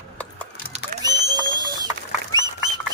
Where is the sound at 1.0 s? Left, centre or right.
Centre.